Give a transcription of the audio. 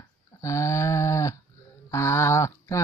(no speech)